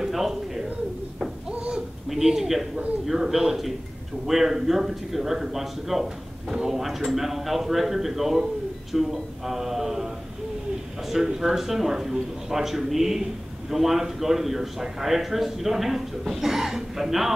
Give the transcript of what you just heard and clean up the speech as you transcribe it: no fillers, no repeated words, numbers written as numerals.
Health care, we need to get your ability to where your particular record wants to go. If you don't want your mental health record to go to a certain person, or if you about your knee, you don't want it to go to your psychiatrist, you don't have to. But now